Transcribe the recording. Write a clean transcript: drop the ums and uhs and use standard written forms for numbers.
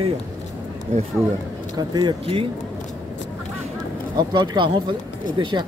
É, foi, ó. Cantei aqui. Ao Cláudio Carrão, eu deixei a